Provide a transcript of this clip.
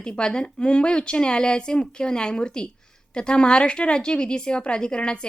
प्रतिपादन मुंबई उच्च न्यायालयाचे मुख्य न्यायमूर्ती तथा महाराष्ट्र राज्य विधी सेवा प्राधिकरणाचे.